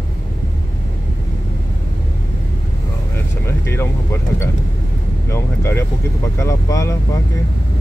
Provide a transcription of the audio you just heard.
A ver, se me hace que ahí la vamos a poder sacar. Le vamos a cargar poquito para acá la pala para que.